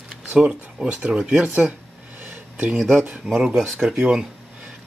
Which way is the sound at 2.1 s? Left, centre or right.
Right.